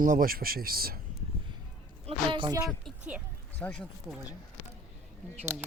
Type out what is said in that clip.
Baş başayız. Operasyon 2. Sen şunu tut babacığım. İlk önce.